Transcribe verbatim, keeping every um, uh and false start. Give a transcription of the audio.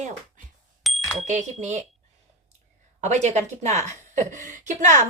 โอเค คลิปนี้ เอาไว้เจอกันคลิปหน้า คลิปหน้า